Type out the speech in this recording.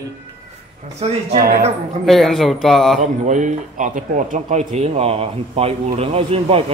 Hei an zo ta a. Ramhnuai ah te pawh a tangkai thei ang a, han pai ul reng a chuan bike.